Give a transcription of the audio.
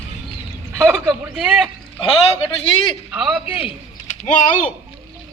આવો કપૂરજી. હા ગટુજી. આવો કી. હું આવું.